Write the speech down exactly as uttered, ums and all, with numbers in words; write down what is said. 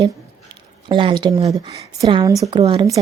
Last time కాదు, శ్రావణ శుక్రవారం.